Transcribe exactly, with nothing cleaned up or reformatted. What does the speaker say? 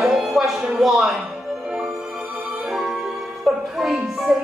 Won't question why. But please say.